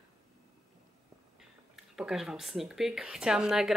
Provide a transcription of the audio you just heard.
Pokażę wam sneak peek. Chciałam nagrać.